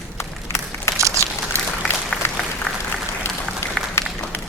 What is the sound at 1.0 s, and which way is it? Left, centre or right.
Crumpling, right.